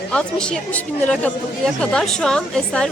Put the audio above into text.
60-70 bin liraya kadar şu an eser.